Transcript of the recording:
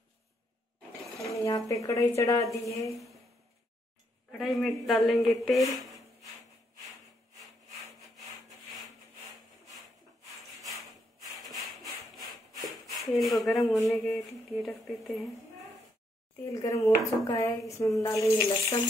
हमने यहाँ पे कढ़ाई चढ़ा दी है। कढ़ाई में डालेंगे तेल। तेल को गर्म होने के लिए रख देते हैं। तेल गर्म हो चुका है, इसमें हम डालेंगे लहसुन।